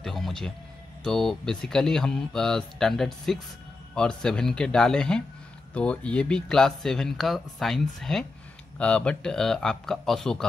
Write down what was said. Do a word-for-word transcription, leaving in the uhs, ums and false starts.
हो मुझे। तो बेसिकली हम स्टैंडर्ड सिक्स और सेवन के डाले हैं, तो ये भी क्लास सेवन का साइंस है, बट आपका अशोका।